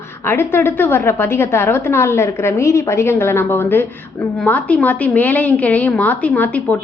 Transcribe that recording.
அடுத்தடுத்து வர்ற பதிகத்தை 64ல் இருக்கிற மீதி பதிகங்களை நம்ம வந்து மாற்றி மாற்றி மேலேயும் கீழேயும் மாற்றி மாற்றி போட்டு.